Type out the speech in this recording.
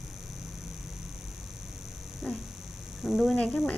Đây, phần đuôi này các bạn.